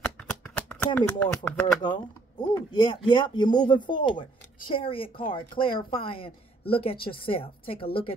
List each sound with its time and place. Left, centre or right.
0.0 s shuffling cards: centre
1.2 s speech: centre
2.7 s speech: centre